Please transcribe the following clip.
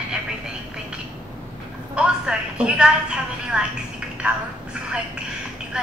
And everything. Thank you. Also, do you guys have any like secret talents? Like, do you play